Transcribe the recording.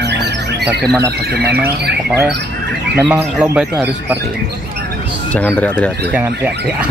Bagaimana bagaimana, pokoknya memang lomba itu harus seperti ini. Jangan teriak-teriak. Jangan teriak-teriak.